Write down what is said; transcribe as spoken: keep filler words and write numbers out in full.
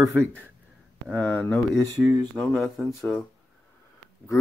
Perfect. Uh, no issues, no nothing. So.